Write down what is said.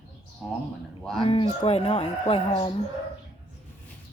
หอมอันนั้นหวาน กล้วยน้อยกล้วยหอม